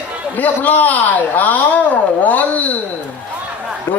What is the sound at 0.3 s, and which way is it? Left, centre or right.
Speech, left.